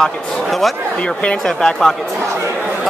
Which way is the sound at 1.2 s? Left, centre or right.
Centre.